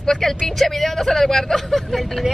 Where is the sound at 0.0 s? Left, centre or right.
Centre.